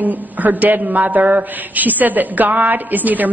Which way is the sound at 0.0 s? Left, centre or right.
Right.